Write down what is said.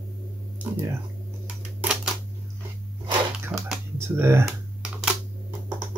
Yeah, cut that into there.